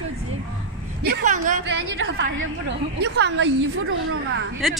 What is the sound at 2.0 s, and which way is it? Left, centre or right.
A woman's voice, right.